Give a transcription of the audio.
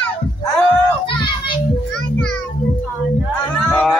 Ah.